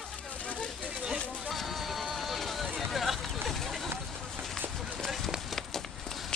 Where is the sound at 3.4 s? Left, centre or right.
Centre.